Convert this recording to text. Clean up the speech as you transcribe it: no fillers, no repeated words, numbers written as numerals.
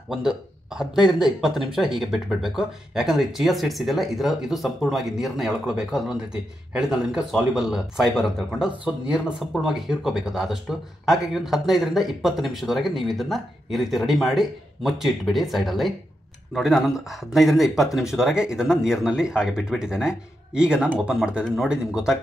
ಒಂದು 15ರಿಂದ 20 ನಿಮಿಷ ಹೀಗೆ ಬಿಟ್ಟುಬಿಡಬೇಕು. ಯಾಕಂದರೆ ಈ ಚಿಯಾ ಸೀಡ್ಸ್ ಇದೆಯಲ್ಲ, ಇದು ಸಂಪೂರ್ಣವಾಗಿ ನೀರನ್ನ ಎಳ್ಕೊಳ್ಬೇಕು. ಅದೊಂದು ರೀತಿ ಹೇಳಿದ್ನಲ್ಲ ನಿಮಗೆ ಸಾಲ್ಯುಬಲ್ ಫೈಬರ್ ಅಂತ ಹೇಳ್ಕೊಂಡು. ಸೊ ನೀರನ್ನ ಸಂಪೂರ್ಣವಾಗಿ ಹೀರ್ಕೋಬೇಕು ಅದು ಆದಷ್ಟು. ಹಾಗಾಗಿ ಒಂದು 15ರಿಂದ 20 ನಿಮಿಷದವರೆಗೆ ನೀವು ಇದನ್ನು ಈ ರೀತಿ ರೆಡಿ ಮಾಡಿ ಮುಚ್ಚಿ ಇಟ್ಬಿಡಿ ಸೈಡಲ್ಲಿ. ನೋಡಿ, ನಾನೊಂದು 15ರಿಂದ 20 ನಿಮಿಷದವರೆಗೆ ಇದನ್ನು ನೀರಿನಲ್ಲಿ ಹಾಗೆ ಬಿಟ್ಬಿಟ್ಟಿದ್ದೇನೆ. ಈಗ ನಾನು ಓಪನ್ ಮಾಡ್ತಾಯಿದ್ದೀನಿ. ನೋಡಿ, ನಿಮ್ಗೆ ಗೊತ್ತಾಗ್ತಾ